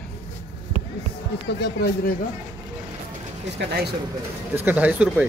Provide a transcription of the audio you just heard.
इसका क्या प्राइस रहेगा? इसका 250 रुपये। इसका 250 रुपये।